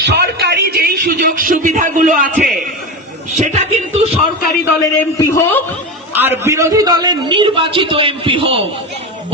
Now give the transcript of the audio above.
সরকারি যেই সুযোগ সুবিধাগুলো আছে সেটা কিন্তু সরকারি দলের এমপি হোক আর বিরোধী দলের নির্বাচিত এমপি হোক।